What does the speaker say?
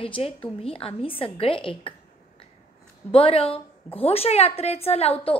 पाहिजे तुम्ही आम्ही सगळे एक. बरं, घोषयात्रेचं लावतो.